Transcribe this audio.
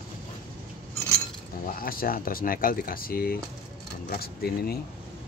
Bawa asa atau snekel dikasih kontrak seperti ini nih.